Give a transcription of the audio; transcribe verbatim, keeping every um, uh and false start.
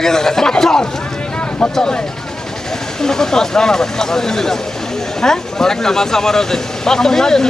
বাচ্চার বাচ্চার হ্যাঁ, একটা মাছ আমারও।